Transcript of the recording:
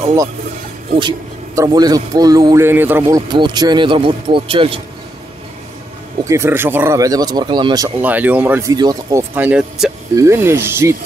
الله. وشي ضربوا لك ال plot الأولاني، ضربوا ال plot الثاني، ضربوا ال plot الثالث، وكيفرشوا في الرابع دابا تبارك الله ما شاء الله عليهم. راه الفيديو تلقوه في قناة نجيد.